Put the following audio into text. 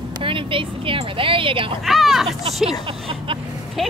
Turn and face the camera. There you go. Ah! Gee.